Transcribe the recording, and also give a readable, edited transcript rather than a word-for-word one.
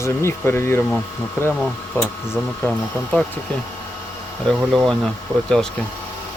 Міг перевіримо окремо. Так, замикаємо контактики. Регулювання протяжки.